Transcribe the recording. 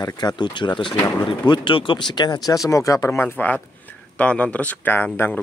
Harga 750.000. Cukup sekian saja, semoga bermanfaat. Tonton terus kandang.